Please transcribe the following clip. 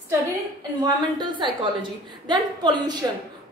Studied in environmental psychology. Then pollution.